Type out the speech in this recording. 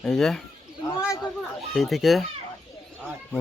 এই যে সেই থেকে।